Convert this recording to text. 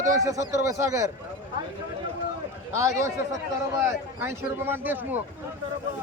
270 रुपये सागर. हा, 270 रुपये. 80 रुपये मान देशमुख.